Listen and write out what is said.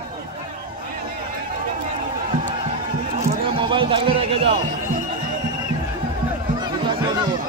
Mobile থাকলে রেখে যাও।